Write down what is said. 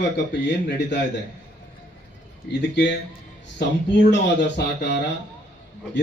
Cup ಏನು ನಡೀತಾ ಇದೆ, ಇದಕ್ಕೆ ಸಂಪೂರ್ಣವಾದ ಸಹಕಾರ.